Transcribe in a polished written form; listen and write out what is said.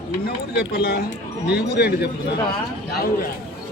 ఉన్న ఊరు చెప్పాలా, నీ ఊరేంటి చెప్తున్నా?